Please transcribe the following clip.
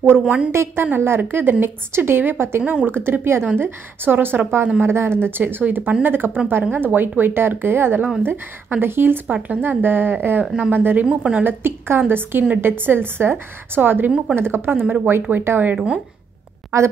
ஒரு ஒன் டேக்கு தான் நல்லா இருக்குது. இது நெக்ஸ்ட் டேவே பார்த்திங்கன்னா உங்களுக்கு திருப்பி அது வந்து சொர சொரப்பாக அந்த மாதிரி தான் இருந்துச்சு. ஸோ இது பண்ணதுக்கப்புறம் பாருங்கள், அந்த ஒயிட் ஒயிட்டாக இருக்குது. அதெல்லாம் வந்து அந்த ஹீல் ஸ்பாட்லேருந்து அந்த நம்ம அந்த ரிமூவ் பண்ணல திக்காக அந்த ஸ்கின் டெட் செல்ஸை, ஸோ அது ரிமூவ் பண்ணதுக்கப்புறம் அந்த மாதிரி ஒயிட் ஒயிட்டாக ஆகிடும். அது.